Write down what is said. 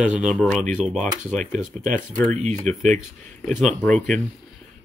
Has a number on these old boxes like this, but that's very easy to fix. It's not broken.